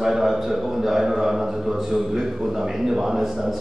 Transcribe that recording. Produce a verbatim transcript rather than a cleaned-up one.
Zweite Halbzeit auch in der einen oder anderen Situation Glück und am Ende waren es dann